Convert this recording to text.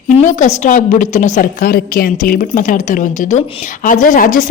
ಇನ್ನೂ ಕಷ್ಟ ಆಗ್ಬಿಡುತ್ತೇನೋ ಸರ್ಕಾರಕ್ಕೆ ಅಂತ ಹೇಳ್ಬಿಟ್ಟು ಮಾತಾಡ್ತಾ ಇರುವಂಥದ್ದು. ಆದರೆ ರಾಜ್ಯ.